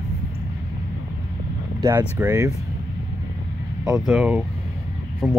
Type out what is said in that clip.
Dad's grave. Although, from